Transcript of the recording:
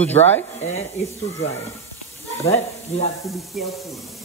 Too dry? It's too dry. But you have to be careful.